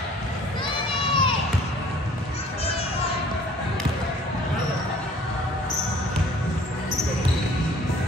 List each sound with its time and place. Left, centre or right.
0.7 s crowd: centre